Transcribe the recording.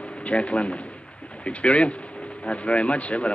Jack London. Experience? Not very much, sir, but